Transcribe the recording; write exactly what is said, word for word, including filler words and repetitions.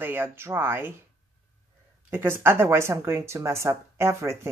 They are dry, because otherwise I'm going to mess up everything.